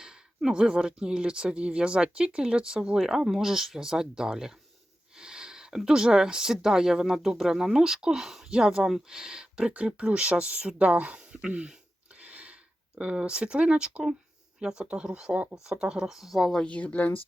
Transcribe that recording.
Ну, виворотні і ліцеві в'язати тільки ліцевою, а можеш в'язати далі. Дуже сідає вона добре на ножку. Я вам прикріплю зараз сюди світлиночку. Я фотографувала їх для.